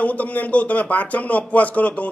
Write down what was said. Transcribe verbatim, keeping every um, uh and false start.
હું તમને એમ કહું, તમે પાંચમનો ઉપવાસ કરો તો હું